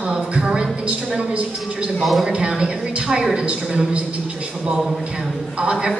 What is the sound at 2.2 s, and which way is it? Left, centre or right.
A man's voice, centre.